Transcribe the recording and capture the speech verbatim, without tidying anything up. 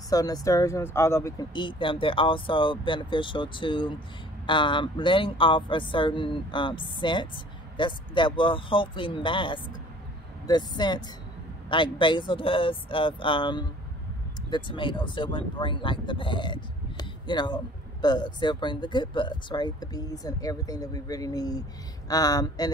So nasturtiums, although we can eat them, they're also beneficial to um, letting off a certain um, scent that's that will hopefully mask the scent, like basil does, of um, the tomatoes. So it wouldn't bring like the bad, you know, bugs. They'll bring the good bugs, right? The bees and everything that we really need. Um, and